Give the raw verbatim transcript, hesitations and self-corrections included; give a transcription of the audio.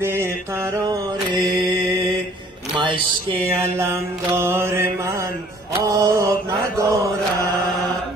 بیقراره، مشک علمدار من آب ندارد.